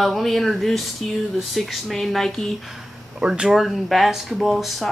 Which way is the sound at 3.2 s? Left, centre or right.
Centre.